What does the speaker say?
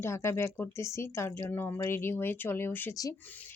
Dhaka back করতেছি, তার জন্য আমরা রেডি হয়ে চলে এসেছি।